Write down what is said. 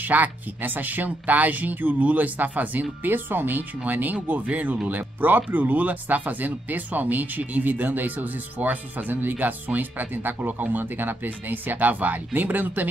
Xeque nessa chantagem que o Lula está fazendo pessoalmente, não é nem o governo Lula, é o próprio Lula está fazendo pessoalmente, envidando aí seus esforços, fazendo ligações para tentar colocar o Mantega na presidência da Vale. Lembrando também